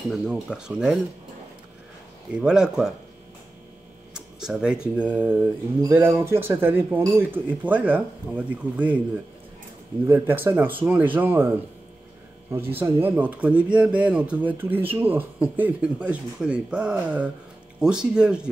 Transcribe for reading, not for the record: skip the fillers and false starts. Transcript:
Maintenant au personnel. Et voilà quoi. Ça va être une nouvelle aventure cette année pour nous et pour elle. Hein. On va découvrir une nouvelle personne. Alors souvent les gens, quand je dis ça, on dit ouais, mais on te connaît bien Ben, on te voit tous les jours. Oui, mais moi je vous connais pas aussi bien, je dirais.